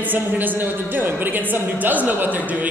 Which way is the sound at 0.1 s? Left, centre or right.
Right.